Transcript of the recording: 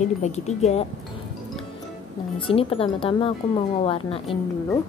Dibagi tiga. Nah, di sini pertama-tama aku mau ngewarnain dulu.